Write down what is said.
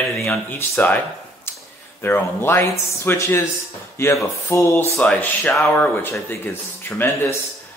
On each side, their own lights, switches. You have a full-size shower, which I think is tremendous.